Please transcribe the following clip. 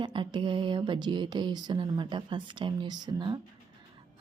అరటికాయ బజ్జీ అయితే చేస్తున్నాను అనమాట. ఫస్ట్ టైం చేస్తున్నా.